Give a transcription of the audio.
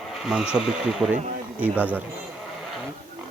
মাংস বিক্রি করে এই বাজারে।